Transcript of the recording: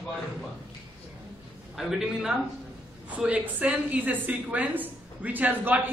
Are you getting me now? So xn is a sequence which has got